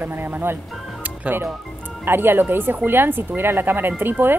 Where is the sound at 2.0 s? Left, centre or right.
Right.